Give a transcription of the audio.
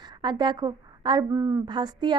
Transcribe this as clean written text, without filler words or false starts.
আর দেখো, আর ভাস্তি।